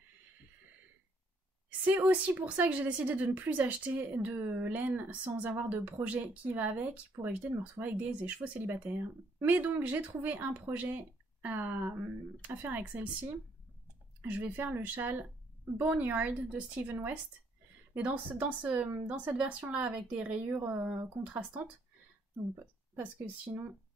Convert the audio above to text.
C'est aussi pour ça que j'ai décidé de ne plus acheter de laine sans avoir de projet qui va avec, pour éviter de me retrouver avec des écheveaux célibataires. Mais donc j'ai trouvé un projet à faire avec celle-ci. Je vais faire le châle Boneyard de Stephen West. Mais dans cette version-là, avec des rayures contrastantes. Donc, parce que sinon,